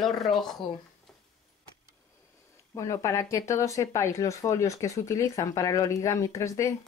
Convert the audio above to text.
Rojo. Bueno, para que todos sepáis los folios que se utilizan para el origami 3D.